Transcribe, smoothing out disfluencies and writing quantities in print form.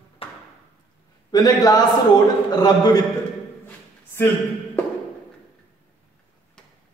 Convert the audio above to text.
When a glass rod rub with silk.